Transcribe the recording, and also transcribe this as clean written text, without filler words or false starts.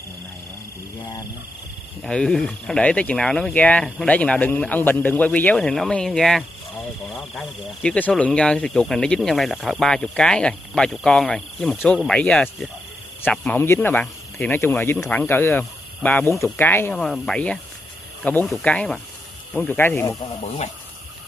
Ừ, nó để tới chừng nào nó mới ra, nó để chừng nào đừng ông Bình đừng quay video thì nó mới ra. Chứ cái số lượng chuột này nó dính trong đây là khoảng 30 cái rồi, 30 con rồi, với một số cái bẫy sập mà không dính đó bạn, thì nói chung là dính khoảng cỡ 30-40 cái bẫy á, có 40 cái mà, 40 cái thì một con bự mày.